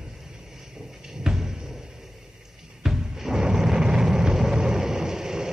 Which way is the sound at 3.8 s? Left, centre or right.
Right.